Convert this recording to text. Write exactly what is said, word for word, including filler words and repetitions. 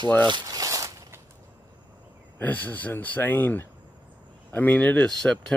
Left. This is insane. I mean, it is September.